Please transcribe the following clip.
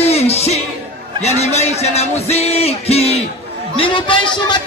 Ishi, yani maisha na muziki. Nimupe heshima.